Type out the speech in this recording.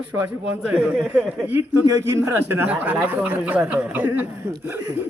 180 50 ইট তো কেউ কিনবার আসে না। লাইক কমেন্ট বেশি পায় তো।